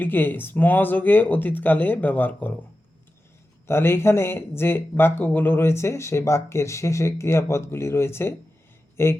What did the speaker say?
স্মযোগে অতীতকালে ব্যবহার করো। তাহলে এখানে যে বাক্যগুলো রয়েছে সেই বাক্যের শেষে ক্রিয়াপদগুলি রয়েছে, এই।